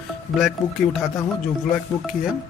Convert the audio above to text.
Black book की उठाता हूँ, जो ब्लैक बुक की है।